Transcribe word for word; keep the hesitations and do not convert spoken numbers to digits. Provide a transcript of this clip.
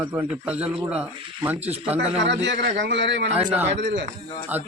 అటువంటి ప్రజలు కూడా మంచి స్పందన ఉంది. ఆయన.